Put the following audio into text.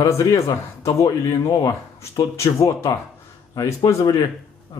Разреза того или иного, чего-то использовали.